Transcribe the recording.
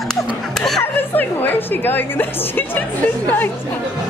I was like, where is she going? And then she just sits back down.